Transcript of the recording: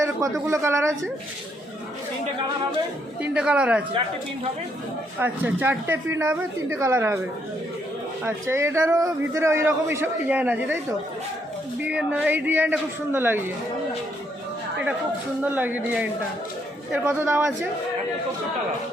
এর কতগুলো কালার আছে? তিনটে কালার হবে। তিনটে কালার আছে। চারটে প্রিন্ট হবে। আচ্ছা, চারটে প্রিন্ট হবে, তিনটে কালার হবে। আচ্ছা, এটারও ভিতরে ওই রকমই সব ডিজাইন আছে, তাই তো? বিভিন্ন এই ডিজাইনটা খুব সুন্দর লাগছে, এটা খুব সুন্দর লাগছে ডিজাইনটা। এর কত দাম আছে? 170 টাকা।